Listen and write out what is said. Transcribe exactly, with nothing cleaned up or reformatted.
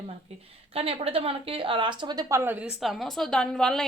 మనకి. కానీ ఎప్పుడైతే మనకి ఆ రాష్ట్రపతి పాలన విధిస్తామో, సో దానివల్ల.